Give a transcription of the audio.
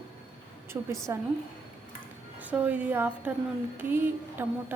చూపిస్తాను. సో ఇది ఆఫ్టర్నూన్కి టమోటా.